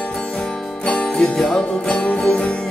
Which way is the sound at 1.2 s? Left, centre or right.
Centre.